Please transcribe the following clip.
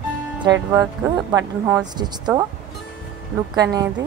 Thread work button whole స్టిచ్తో look అనేది.